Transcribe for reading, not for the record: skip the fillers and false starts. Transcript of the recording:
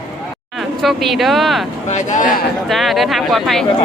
โชคดีเด้อ จ้า เดินทางปลอดภัย